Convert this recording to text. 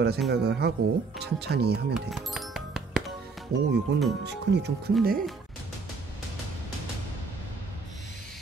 거라 생각을 하고 찬찬히 하면 돼요. 오, 이거는 스크린이 좀 큰데?